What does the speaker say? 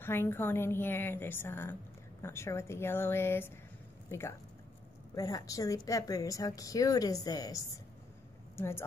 Pine cone in here. There's not sure what the yellow is. We got red hot chili peppers. How cute is this? And it's